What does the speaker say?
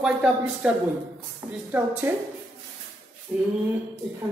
কয়টা পৃষ্ঠার বই? পৃষ্ঠা হচ্ছে এখানে।